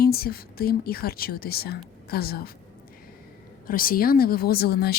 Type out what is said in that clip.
Тим і харчуйтеся, казав. Росіяни вивозили наші.